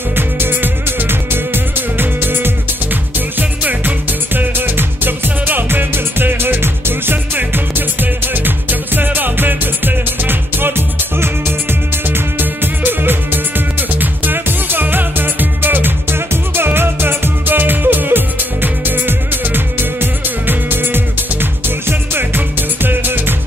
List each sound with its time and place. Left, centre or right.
0.1 s music: right
12.1 s music: right